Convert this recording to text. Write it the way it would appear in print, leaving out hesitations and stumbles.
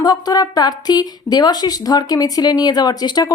ভক্তরা প্রার্থী দেবাশিস ধরকে মিছিলে নিয়ে যাওয়ার চেষ্টা।